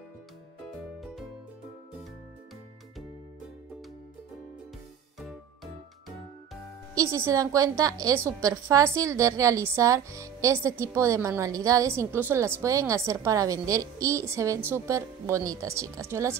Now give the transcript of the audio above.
Y si se dan cuenta, es súper fácil de realizar este tipo de manualidades, incluso las pueden hacer para vender y se ven súper bonitas, chicas. Yo las